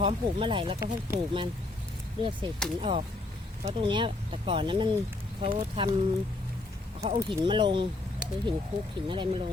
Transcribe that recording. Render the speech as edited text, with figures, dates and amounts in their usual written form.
ร้อมปลูกเมื่อไหร่แล้วก็ค่อยปลูกมัน เลือกเศษหินออก เพราะตรงเนี้ยแต่ก่อนนั้นมันเขา เอาหินมาลงซื้อหินคุกหินอะไรมาลง